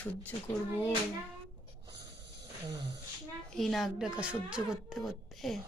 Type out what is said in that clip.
সহ্য করব, এই নাক ডাকা সহ্য করতে করতে।